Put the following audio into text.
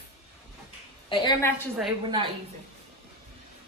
An air mattress that we're not using.